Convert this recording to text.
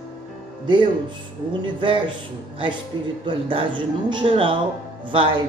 Deus, o universo, a espiritualidade num geral, vai